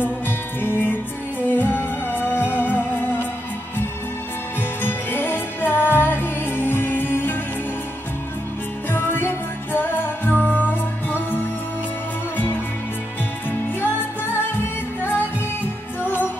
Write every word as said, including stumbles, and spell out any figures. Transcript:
E te ao, e tai, roi matanoko, ia tangi tangi.